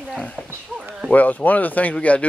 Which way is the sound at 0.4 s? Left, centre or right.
Centre.